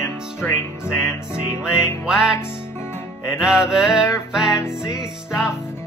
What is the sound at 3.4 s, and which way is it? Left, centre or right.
Music, centre.